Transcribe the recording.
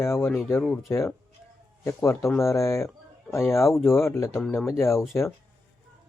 આવવાની જરૂર છે. એકવાર તમારે અહીંયા આવજો એટલે તમને મજા આવશે.